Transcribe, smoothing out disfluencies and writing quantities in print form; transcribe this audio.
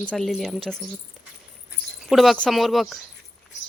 चाललेली आहे आमच्यासोबत. पुढं बघ, समोर बघ.